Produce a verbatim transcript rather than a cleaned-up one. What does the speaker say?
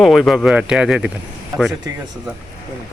ওইভাবে টাকা দিয়ে দিবেন। আচ্ছা ঠিক আছে, যা।